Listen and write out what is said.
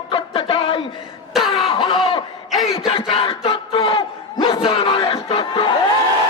করতে চাই, তারা হলো এই দেশের শত্রু, মুসলমানের শত্রু।